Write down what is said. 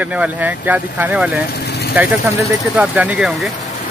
करने वाले हैं, क्या दिखाने वाले हैं, टाइटल थंबनेल देख के तो आप जान ही गए होंगे।